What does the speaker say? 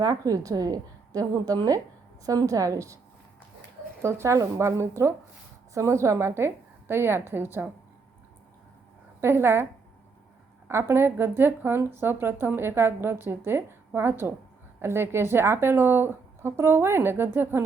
રાખવી જોઈએ તે હું તમને સમજાવીશ. તો ચાલો બાળમિત્રો, સમજવા માટે તૈયાર થઈ જાઓ. પહેલાં આપણે ગદ્યખંડ સૌપ્રથમ એકાગ્ર ચિત્તે વાંચો, એટલે કે જે આપેલો ફકરો હોય ને ગદ્યખંડ.